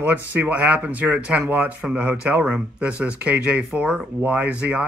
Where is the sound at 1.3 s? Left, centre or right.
Right.